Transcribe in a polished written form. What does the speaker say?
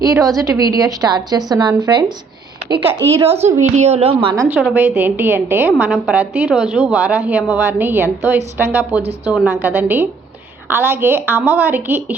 ఈ రోజుటి video start చేస్తున్నాను ఫ్రెండ్స్. ఇక ఈరోజు వీడియోలో మనం చూడబోయేది ఏంటి అంటే, మనం ప్రతిరోజు వారాహి అమ్మవారిని ఎంతో ఇష్టంగా పూజిస్తూ ఉన్నాం కదండి. అలాగే అమ్మవారికి